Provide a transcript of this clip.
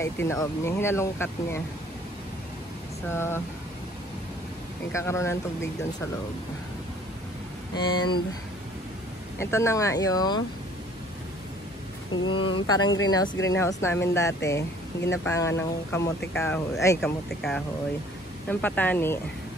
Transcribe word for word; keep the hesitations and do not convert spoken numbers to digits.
Itinaob niya, hinalungkat niya. So, nagkakaroon ng tubig doon sa loob. And, ito na nga yung, yung parang greenhouse greenhouse namin dati. Ginapangan ng kamote kahoy. Ay, kamote kahoy. Ng patani.